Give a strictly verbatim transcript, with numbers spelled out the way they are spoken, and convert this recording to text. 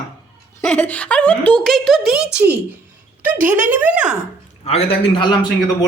আরে ও তোকেই তো দিয়েছি, তুই ঢেলে নিবি না? আগে তো একদিন ঢাললাম, সঙ্গে তো।